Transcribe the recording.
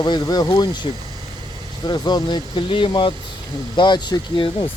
Двигунчик, чотиризонний клімат, датчики, ну,